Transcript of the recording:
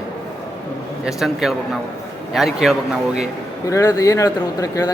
ಎಷ್ಟಂತ ಕೇಳ್ಬೇಕು ನಾವು? ಯಾರಿಗೆ ಕೇಳ್ಬೇಕು ನಾವು ಹೋಗಿ? ಇವ್ರು ಹೇಳೋದು ಏನು ಹೇಳ್ತಾರೆ ಉತ್ತರ ಕೇಳಿದಾಗ?